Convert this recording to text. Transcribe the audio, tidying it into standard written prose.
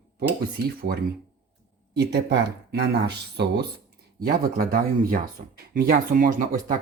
По усій формі. І тепер на наш соус я викладаю м'ясо. М'ясо можна ось так.